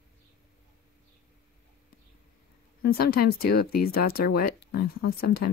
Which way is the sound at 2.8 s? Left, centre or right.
Left.